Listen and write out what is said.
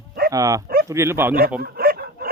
ทุเรียนหรือเปล่านี่ครับผม